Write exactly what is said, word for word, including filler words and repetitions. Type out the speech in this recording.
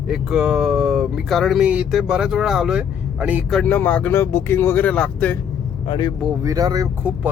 एक अं, मी कारण मी इथे बऱ्याच वेळा आलोय आणि इकडनं मागणं बुकिंग वगैरे लागते आणि बो- विरार हे खूप.